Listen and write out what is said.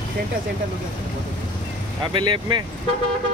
Centre centre look. अबे left में।